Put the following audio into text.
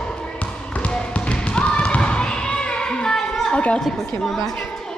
Okay, I'll take my camera back.